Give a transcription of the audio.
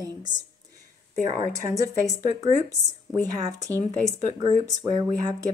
Things. There are tons of Facebook groups. We have team Facebook groups where we have